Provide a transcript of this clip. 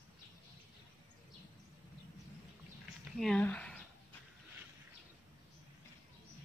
Yeah.